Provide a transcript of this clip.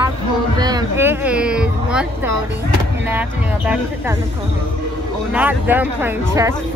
I told them it is 1:30 in the afternoon. I'm about to sit down the car. Not them playing chess.